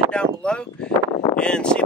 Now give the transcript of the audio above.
Down below and see if